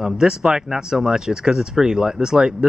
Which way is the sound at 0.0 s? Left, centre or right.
Centre.